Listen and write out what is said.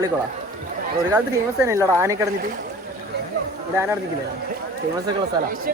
പള്ളിക്കുള ഒരു കാലത്ത് ഫേമസ് തന്നെ ഇല്ലടാ. ആനയൊക്കെ കിടന്നിട്ട് ഇവിടെ ആന കിടന്നിട്ടില്ലേ? ഫേമസ് ഒക്കെ ഉള്ള സ്ഥലമാണ്.